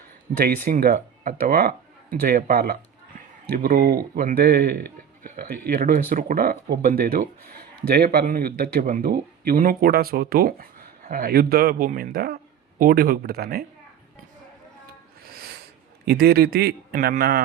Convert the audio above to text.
ಜೈಸಿಂಗ ಅಥವಾ ಜಯಪಾಲ ಇಬ್ಬರು ಒಂದೇ, ಎರಡು ಹೆಸರು ಕೂಡ ಒಬ್ಬಂದೇ ಇದು. ಜಯಪಾಲನು ಯುದ್ಧಕ್ಕೆ ಬಂದು ಇವನು ಕೂಡ ಸೋತು ಯುದ್ಧ ಭೂಮಿಯಿಂದ ಓಡಿ ಹೋಗಿಬಿಡ್ತಾನೆ. ಇದೇ ರೀತಿ ನನ್ನ.